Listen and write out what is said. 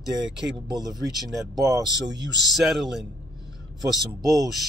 There capable of reaching that bar, so you settling for some bullshit.